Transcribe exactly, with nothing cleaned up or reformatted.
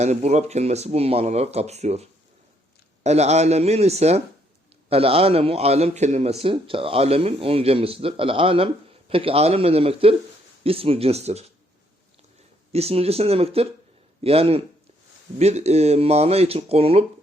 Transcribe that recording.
Yani bu Rab kelimesi bu manaları kapsıyor. El alemin ise el alemu alem kelimesi alemin onun cemisidir. El alem, peki alem ne demektir? İsmi cinstir. İsmi cins ne demektir? Yani bir e, mana için konulup.